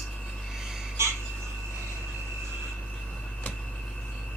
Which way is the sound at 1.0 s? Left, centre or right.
Right.